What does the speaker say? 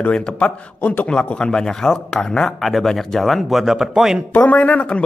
Yang tepat untuk melakukan banyak hal karena ada banyak jalan buat dapat poin. Permainan akan